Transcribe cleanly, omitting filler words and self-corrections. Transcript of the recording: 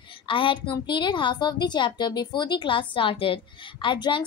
I had completed half of the chapter before the class started. I drank